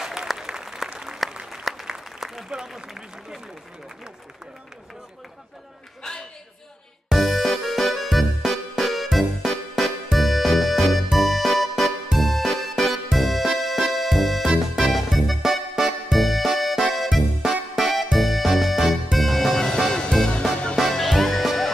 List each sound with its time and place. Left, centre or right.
0.0 s applause: centre
1.6 s applause: centre
2.1 s a sound: centre
2.7 s a man's voice: centre
6.0 s a sound: centre
7.1 s music: centre